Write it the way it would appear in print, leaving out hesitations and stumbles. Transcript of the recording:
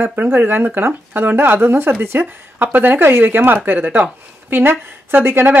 എപ്പോഴും കഴുകാൻ നിൽക്കണം. അതുകൊണ്ട് അതൊന്ന് ശ്രദ്ധിച്ച് അപ്പം തന്നെ കഴുകി വയ്ക്കാൻ മറക്കരുത് കേട്ടോ. പിന്നെ ശ്രദ്ധിക്കേണ്ട